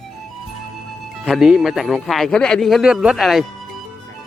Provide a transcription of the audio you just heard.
คันนี้มาจากหนองคายเขาเรียกอันนี้เขาเรียกรถอะไร